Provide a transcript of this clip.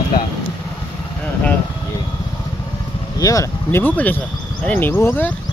हाँ, ये वाला नींबू पे जैसा। अरे नींबू हो गया।